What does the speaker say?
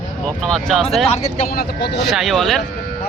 বকনা বাচ্চা আছে। টার্গেট কেমন আছে, কত হলে? শাহিওয়ালের।